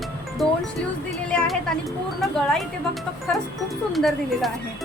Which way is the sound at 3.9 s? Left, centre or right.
Centre.